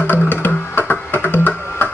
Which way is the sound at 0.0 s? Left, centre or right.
Left.